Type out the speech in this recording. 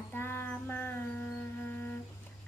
Tama.